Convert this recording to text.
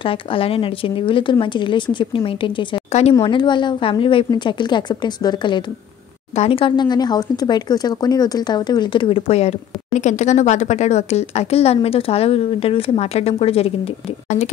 Track అలానే నడిచింది. వీళ్ళిద్దరు మంచి రిలేషన్షిప్ని మెయింటైన్ చేశారు. కానీ మోనల్ వాళ్ళ ఫ్యామిలీ వైపు నుంచి అఖిల్కి యాక్సెప్టెన్స్ దొరకలేదు. దాని కారణంగానే హౌస్ నుంచి బయటకు వచ్చాక కొన్ని రోజుల తర్వాత వీళ్ళిద్దరు విడిపోయారు. దానికి ఎంతగానో బాధపడ్డాడు అఖిల్. అఖిల్ దాని మీద చాలా ఇంటర్వ్యూస్లో మాట్లాడడం కూడా జరిగింది. అందుకే.